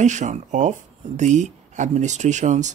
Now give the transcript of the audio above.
Of the administration's.